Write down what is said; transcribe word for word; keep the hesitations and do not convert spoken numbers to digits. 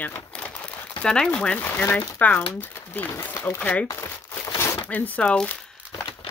Then I went and I found these, okay? And so